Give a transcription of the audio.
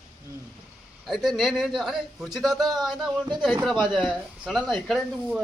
అయితే నేనేం అరే కుర్చీ తాత ఆయన ఉండేది హైదరాబాదే, సడన్గా ఇక్కడ ఎందుకు?